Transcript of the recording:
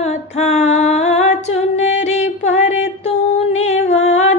था, चुनरी पर तूने वादा।